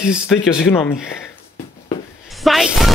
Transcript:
Έχεις δίκιο, συγγνώμη.